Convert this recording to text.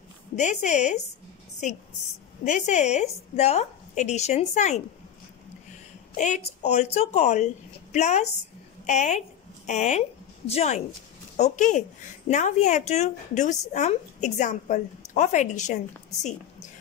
This is 6. This is the addition sign. It's also called plus, add and join. Okay, now we have to do some example of addition. See.